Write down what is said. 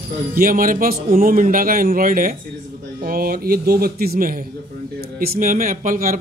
ये हमारे पास उनो मिंडा का एंड्रॉयड है और ये 232 में है। इसमें हमें एप्पल कार।